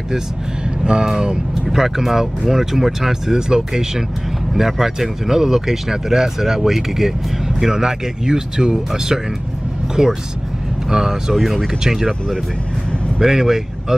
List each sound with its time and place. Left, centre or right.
1.0 s speech: centre
13.2 s speech: centre